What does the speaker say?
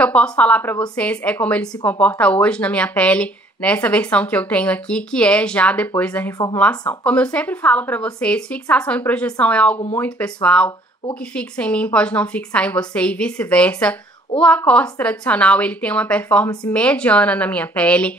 Eu posso falar pra vocês é como ele se comporta hoje na minha pele, nessa versão que eu tenho aqui, que é já depois da reformulação. Como eu sempre falo pra vocês, fixação e projeção é algo muito pessoal. O que fixa em mim pode não fixar em você e vice-versa. O Accorsi tradicional, ele tem uma performance mediana na minha pele.